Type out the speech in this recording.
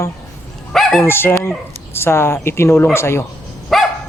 Concerned sa itinulong sa'yo.